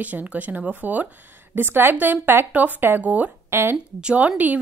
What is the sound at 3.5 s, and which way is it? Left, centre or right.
Speech, right.